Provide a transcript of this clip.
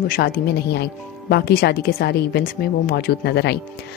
वो शादी में नहीं आई। बाकी शादी के सारे इवेंट्स में वो मौजूद नजर आई।